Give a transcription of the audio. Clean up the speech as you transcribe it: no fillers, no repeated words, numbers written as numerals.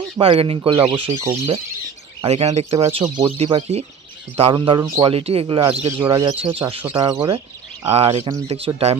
Bargaining করলে অবশ্যই কমবে। আর এখানে দেখতে পাচ্ছ বদ্যি পাখি, দারুণ দারুণ কোয়ালিটি, এগুলো আজকে জোড়া যাচ্ছে 400 টাকা করে। আর এখানে দেখছো ডায়মন্ড।